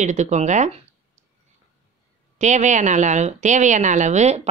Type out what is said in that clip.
எடுத்துக்கோங்க. தேவையான அளவு.